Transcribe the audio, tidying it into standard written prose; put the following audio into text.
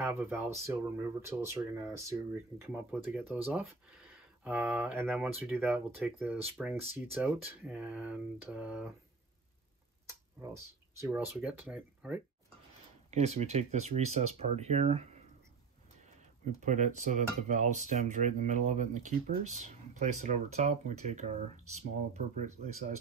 Have a valve seal remover tool, so we're gonna see what we can come up with to get those off. And then once we do that, we'll take the spring seats out and what else? See where else we get tonight. All right. Okay, so we take this recess part here. We put it so that the valve stem's right in the middle of it and the keepers. Place it over top, and we take our small appropriately sized